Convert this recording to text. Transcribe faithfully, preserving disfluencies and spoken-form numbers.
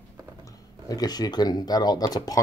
I guess you can, that all, that's a pun.